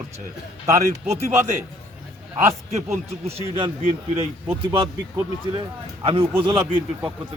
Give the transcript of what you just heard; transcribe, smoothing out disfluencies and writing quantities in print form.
করছে। তারই প্রতিবাদে আজকে পঞ্চক্রোশী ইউনিয়ন বিএনপির এই প্রতিবাদ বিক্ষোভ মিছিলে আমি উপজেলা বিএনপির পক্ষ থেকে।